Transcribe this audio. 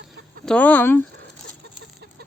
Том.